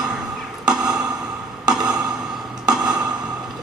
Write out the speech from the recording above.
(no speech)